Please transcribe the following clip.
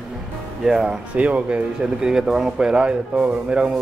Ya, sí, porque dicen que te van a operar y de todo, pero mira cómo.